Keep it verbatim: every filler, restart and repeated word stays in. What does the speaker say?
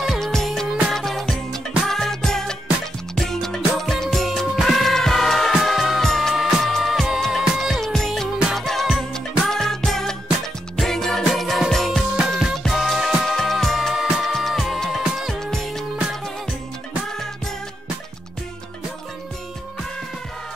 Ring my bell, ring my bell, ding dong ding. Ring my bell, my bell, ring a ling a ling. Ring my bell, my bell, ding dong ding.